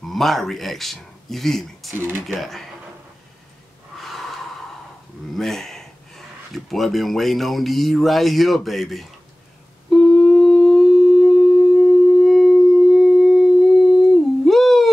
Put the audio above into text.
My reaction. You feel me? See what we got. Man, your boy been waiting on these right here, baby. Ooh, woo.